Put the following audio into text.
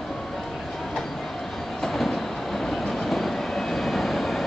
(no speech)